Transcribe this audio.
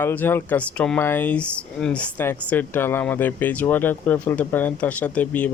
ঝাল ঝাল কাস্টমাইজ স্ন্যাক্সের ডাল আমাদের পেজ অর্ডার করে ফেলতে পারেন। তার সাথে বিয়ে।